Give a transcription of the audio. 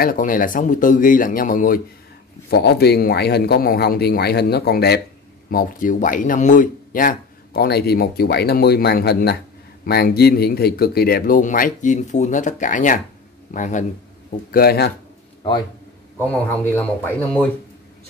Là con này là 64 GB lần nha mọi người. Vỏ viền ngoại hình con màu hồng thì ngoại hình nó còn đẹp, 1.750.000 nha. Con này thì 1.750.000, màn hình nè, màn zin hiển thị cực kỳ đẹp luôn, máy zin full hết tất cả nha. Màn hình ok ha. Rồi con màu hồng thì là 1750,